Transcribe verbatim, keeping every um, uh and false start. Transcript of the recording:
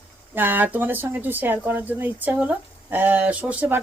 আর তোমাদের সঙ্গে একটু শেয়ার করার জন্য ইচ্ছা হলো। সর্ষে বাটা।